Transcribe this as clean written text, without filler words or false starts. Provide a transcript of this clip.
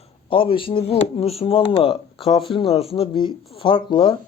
Abi şimdi bu Müslümanla kafirin arasında bir farkla.